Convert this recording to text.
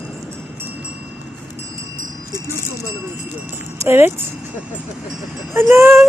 Çekiyorsun onlarla beni suda. Evet. Anam.